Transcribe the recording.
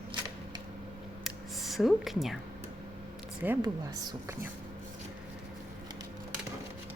Сукня. Це була сукня.